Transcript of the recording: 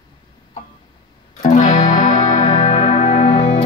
(no speech)